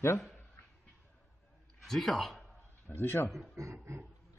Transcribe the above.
Ja? Sicher. Na sicher.